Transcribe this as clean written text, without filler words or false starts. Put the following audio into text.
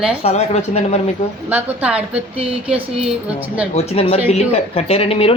స్థలం ఎక్కడ వచ్చిందండి మరి మీకు? మాకు తాడిపత్రి కేసు వచ్చిందండి. వచ్చిందండి. మరి బిల్డింగ్ కట్టారండి మీరు?